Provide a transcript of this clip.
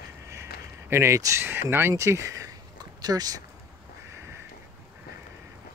NH90 copters.